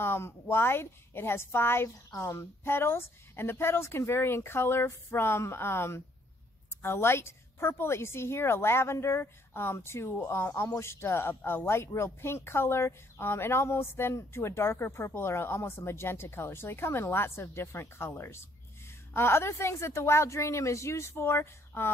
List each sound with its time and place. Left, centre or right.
0.0 s a woman's voice: left